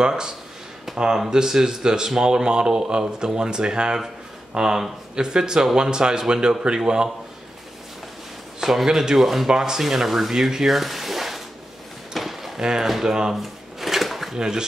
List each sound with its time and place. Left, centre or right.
0.0 s speech: centre
8.6 s speech: centre
12.1 s a sound: centre
12.5 s speech: centre
12.8 s speech: centre
13.3 s drawer open or close: centre
14.3 s speech: centre